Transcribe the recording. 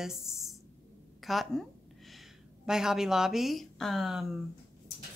This cotton by Hobby Lobby.